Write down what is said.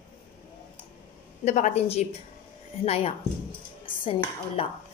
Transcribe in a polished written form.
دابا غادي نجيب هنايا الصينية اولا.